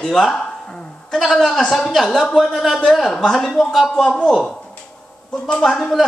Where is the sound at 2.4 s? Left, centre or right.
Centre.